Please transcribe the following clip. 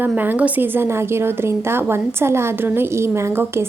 Mango season ಆಗಿರೋದ್ರಿಂದ ಒಂದ್ಸಲ ಆದ್ರೂ ಈ ಮ್ಯಾಂಗೋ.